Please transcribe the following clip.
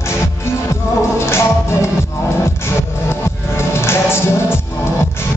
You go all day long, but that's just wrong.